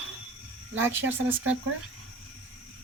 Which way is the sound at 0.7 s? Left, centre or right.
Centre.